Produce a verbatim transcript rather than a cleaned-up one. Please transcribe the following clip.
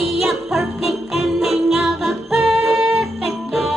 A perfect ending of a perfect day.